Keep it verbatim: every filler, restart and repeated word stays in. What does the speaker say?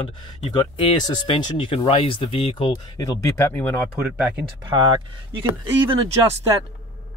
You've got air suspension. You can raise the vehicle. It'll bip at me when I put it back into park. You can even adjust that.